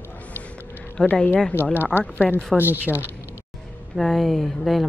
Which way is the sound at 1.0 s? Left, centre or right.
Left.